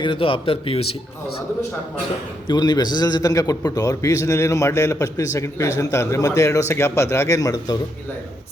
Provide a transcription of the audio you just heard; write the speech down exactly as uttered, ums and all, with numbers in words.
ಇರೋದು after P U C. ಹೌದು, ಅದನ್ನು ಸ್ಟಾರ್ಟ್ ಮಾಡೋಣ. ಇವ್ರು ನೀವು S S L C ತನಕ ಕೊಟ್ಬಿಟ್ಟು ಅವ್ರು ಪಿ ಯು ಸಿನಲ್ಲಿ ಏನು ಮಾಡಲೇ ಇಲ್ಲ, first P U C, second P U C ಅಂತ ಅಂದರೆ ಮತ್ತೆ ಎರಡು ವರ್ಷ ಗ್ಯಾಪ್ ಆದರೆ ಆಗೇನು ಮಾಡುತ್ತೆ ಅವರು? ಇಲ್ಲ ಇಲ್ಲ.